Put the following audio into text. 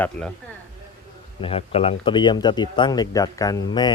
ดัดเหรอ นะครับกำลังเตรียมจะติดตั้งเหล็กดัดกันแม่